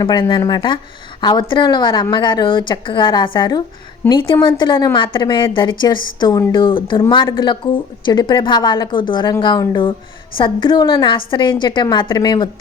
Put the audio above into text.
కనపడింది అనమాట. ఆ ఉత్తరంలో వారి అమ్మగారు చక్కగా రాశారు. నీతిమంతులను మాత్రమే దరిచేరుస్తూ ఉండు, దుర్మార్గులకు చెడు ప్రభావాలకు దూరంగా ఉండు, సద్గురువులను ఆశ్రయించటం మాత్రమే.